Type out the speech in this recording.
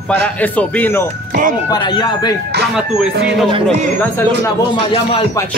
Para eso vino. Vamos para allá, ven, llama a tu vecino. Lánzale una bomba, llama al Pachino.